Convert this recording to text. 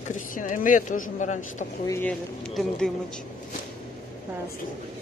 Кристина, и мы тоже раньше такую ели. Дым-Дымыч. Да.